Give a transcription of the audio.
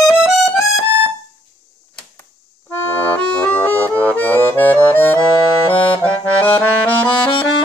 (no speech)